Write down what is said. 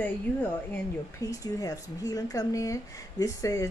You are in your peace. You have some healing coming in. This says.